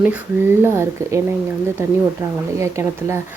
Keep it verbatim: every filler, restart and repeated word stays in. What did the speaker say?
ஃபுல்லாக இருக்குது. ஏன்னா இங்கே வந்து தண்ணி ஓட்டுறாங்க இல்லையா கிணத்துல.